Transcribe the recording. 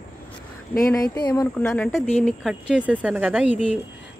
నేనైతే ఏమనుకున్నానంటే దీన్ని కట్ చేసేసాను కదా, ఇది.